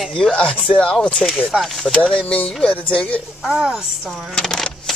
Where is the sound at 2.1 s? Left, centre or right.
Left.